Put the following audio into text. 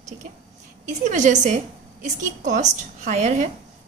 ठीक है, इसी वजह से इसकी कॉस्ट हायर है।